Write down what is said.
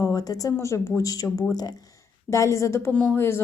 Це може будь-що бути. Далі за допомогою